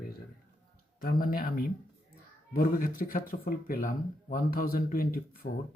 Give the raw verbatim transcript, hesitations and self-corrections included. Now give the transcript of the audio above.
হয়ে যাবে। তার মানে আমি বর্গক্ষেত্রের ক্ষেত্রফল পেলাম one thousand twenty four.